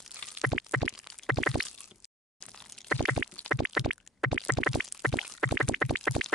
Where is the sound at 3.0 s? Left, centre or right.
Centre.